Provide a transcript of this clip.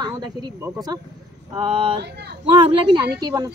आउँदाखेरि भएको छ। उहाँहरूलाई पनि हामी के भन्न।